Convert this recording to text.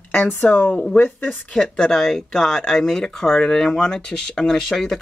And so with this kit that I got, I made a card, and I wanted to I'm going to show you the